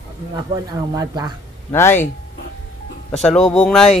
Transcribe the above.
Makon ang mata. Nay. Pasalubong, Nay.